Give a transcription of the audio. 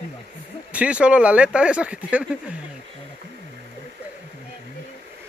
Sí, solo la aleta esa que tiene.